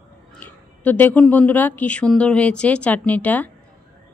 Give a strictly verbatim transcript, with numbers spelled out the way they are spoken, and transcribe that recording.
তো দেখুন বন্ধুরা, কি সুন্দর হয়েছে চাটনিটা।